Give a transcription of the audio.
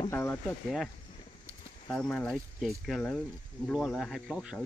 Tàu là cho trẻ tàu mà lại chỉ cái lại lúa lại hai lót sợ.